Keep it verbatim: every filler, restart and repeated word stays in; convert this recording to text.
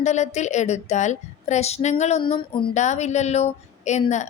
മണ്ഡലത്തിൽ എടുത്താൽ പ്രശ്നങ്ങളൊന്നും ഉണ്ടാവില്ലല്ലോ എന്ന്.